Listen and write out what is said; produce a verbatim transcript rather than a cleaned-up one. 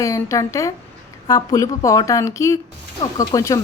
ఏంటంటే ఆ పులుపు పోవటానికి ఒక కొంచెం.